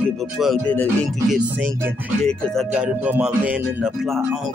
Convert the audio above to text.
Give a fuck that the ink could get sinking. Yeah, cause I got it on my land in the plot. I don't